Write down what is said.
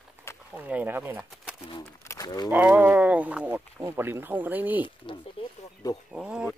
ข้องไงนะครับนี่นะ โอ้โห ปลาลิมเท่ากันได้นี่ ดู โอ้